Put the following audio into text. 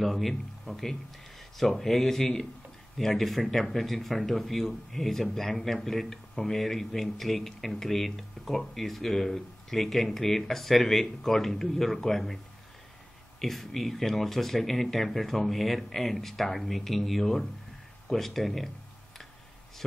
Login. Okay, so here you see there are different templates in front of you. Here is a blank template from where you can click and create a survey according to your requirement. If you can also select any template from here and start making your questionnaire.